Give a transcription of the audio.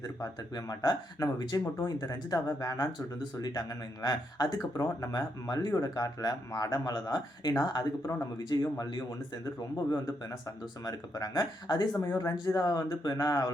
எதிர்பார்த்துக்கவே மாட்டா. நம்ம விஜய் மட்டும் இந்த ரஞ்சிதாவை வேணான்னு சொல்லிட்டு வந்து சொல்லிட்டாங்கன்னு வைங்களேன், அதுக்கப்புறம் நம்ம மல்லியோட காட்டில் அடமழை தான். ஏன்னா அதுக்கப்புறம் நம்ம விஜயும் மல்லியும் ஒன்று சேர்ந்து ரொம்பவே வந்து பார்த்தீங்கன்னா சந்தோஷமா இருக்க போகிறாங்க. அதே சமயம் ரஞ்சிதா வந்து பார்த்தீங்கன்னா